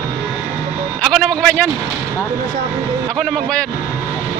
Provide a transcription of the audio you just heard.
Ako na magbayad yan. Ako na magbayad.